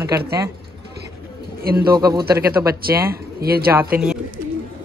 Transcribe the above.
करते हैं। इन दो कबूतर के तो बच्चे हैं, ये जाते नहीं हैं।